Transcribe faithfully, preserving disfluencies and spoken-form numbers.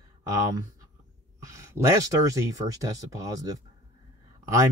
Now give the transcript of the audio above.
Um, last Thursday, he first tested positive. I'm